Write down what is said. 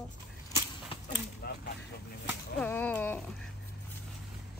Oo.